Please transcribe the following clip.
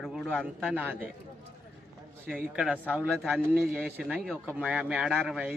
అడుగుడు అంతా నాదే. ఇక్కడ సౌలత్ అన్నీ చేసిన ఒక మేడారం.